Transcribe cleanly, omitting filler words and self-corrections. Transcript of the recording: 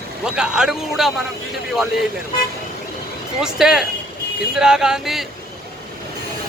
ఒక అడుగు కూడా మనం బీజేపీ వాళ్ళు వేయలేరు. చూస్తే ఇందిరాగాంధీ.